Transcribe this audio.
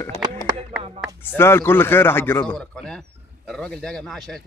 تستاهل كل خير يا حاج رضا. القناة الراجل ده يا جماعة شايل.